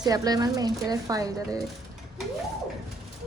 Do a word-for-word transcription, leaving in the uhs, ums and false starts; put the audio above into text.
เสียบเลยมันเมย์จะได้ไฟจะได้